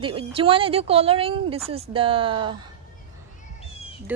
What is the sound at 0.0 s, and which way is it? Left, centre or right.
Speech, centre.